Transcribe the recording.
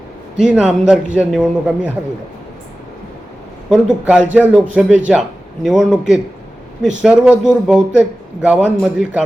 तीन आमदारकीच्या निवडणुका मी हरलो, परंतु कालच्या लोकसभेच्या निवडणुकीत मी सर्वदूर बहुतेक गावांमधील काम.